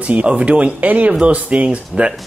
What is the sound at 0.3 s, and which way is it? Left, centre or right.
Speech, right.